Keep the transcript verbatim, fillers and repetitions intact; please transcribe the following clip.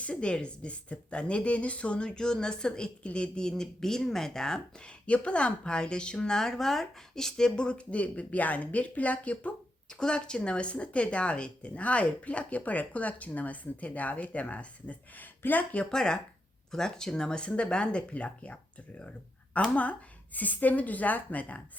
Deriz biz tıpta. Nedeni, sonucu nasıl etkilediğini bilmeden yapılan paylaşımlar var. İşte bu, yani bir plak yapıp kulak çınlamasını tedavi ettiğini. Hayır, plak yaparak kulak çınlamasını tedavi edemezsiniz. Plak yaparak kulak çınlamasını da ben de plak yaptırıyorum. Ama sistemi düzeltmeden,